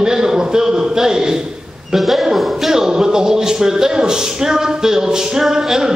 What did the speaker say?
Men that were filled with faith, but they were filled with the Holy Spirit. They were Spirit-filled, Spirit-energized.